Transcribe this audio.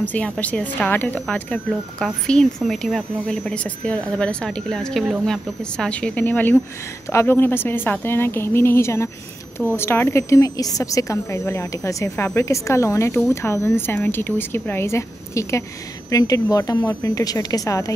से यहाँ पर सेल स्टार्ट है। तो आज का व्लॉग काफ़ी इन्फॉर्मेटिव है आप लोगों के लिए, बड़े सस्ते और ज़बरदस्त आर्टिकल आज के व्लॉग में आप लोगों के साथ शेयर करने वाली हूँ। तो आप लोगों ने बस मेरे साथ रहना, कहीं भी नहीं जाना। तो स्टार्ट करती हूँ मैं इस सबसे कम प्राइस वाले आर्टिकल से। फैब्रिक इसका लॉन है, 2072 इसकी प्राइस है, ठीक है। प्रिंटेड बॉटम और प्रिंटेड शर्ट के साथ है।